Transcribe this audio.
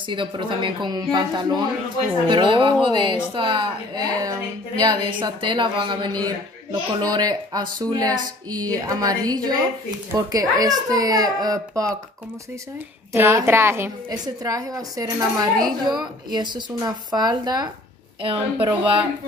Pero también con un pantalón. Pero debajo de esta tela van a venir los colores azules y amarillo, porque este pak, ¿cómo se dice? Traje. Ese traje va a ser en amarillo y eso es una falda, pero va.